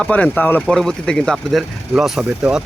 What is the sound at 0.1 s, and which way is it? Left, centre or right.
Speech, centre.